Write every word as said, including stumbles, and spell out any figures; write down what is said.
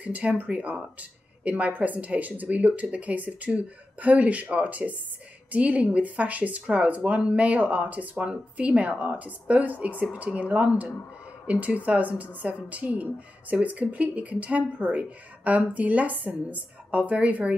Contemporary art in my presentations. We looked at the case of two Polish artists dealing with fascist crowds, one male artist, one female artist, both exhibiting in London in two thousand seventeen. So it's completely contemporary. Um, the lessons are very, very